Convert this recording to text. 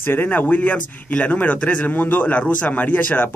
Serena Williams y la número 3 del mundo, la rusa María Sharapova.